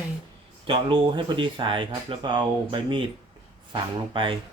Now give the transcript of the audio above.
เจาะรูให้พอดีสายครับ แล้วก็เอาใบมีด ฝังลงไป